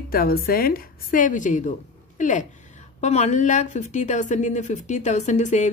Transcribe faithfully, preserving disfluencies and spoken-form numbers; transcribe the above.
Thousand save ചെയ്തു അല്ലേ? അപ്പം വൺ ലാക്ക് ഫിഫ്റ്റി തൗസൻഡിൽ നിന്ന് fifty thousand save.